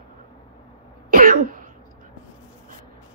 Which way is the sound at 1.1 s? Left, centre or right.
Right.